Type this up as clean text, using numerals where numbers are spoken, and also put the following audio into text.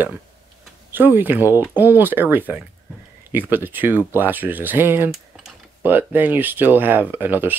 So he can hold almost everything. You can put the two blasters in his hand, but then you still have another